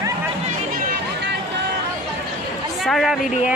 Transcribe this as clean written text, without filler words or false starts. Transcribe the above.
Sara BBM.